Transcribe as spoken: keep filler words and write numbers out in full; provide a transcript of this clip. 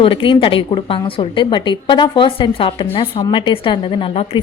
ஒரு க்ரீம் தடவி கொடுப்பாங்கன்னு சொல்லிட்டு. பட் இப்போ தான் ஃபர்ஸ்ட் டைம் சாப்பிட்டுருந்தேன். செம்ம டேஸ்ட்டாக இருந்தது. நல்லா.